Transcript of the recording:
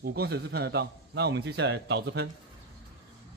5公尺是喷得到。那我们接下来倒着喷。